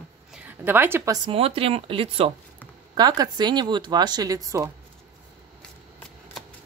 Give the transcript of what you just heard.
Давайте посмотрим лицо. Как оценивают ваше лицо.